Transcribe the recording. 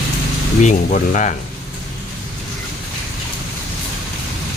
วิ่งบนล่าง